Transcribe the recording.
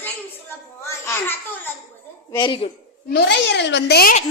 Very good. நுரையீரல் வந்து.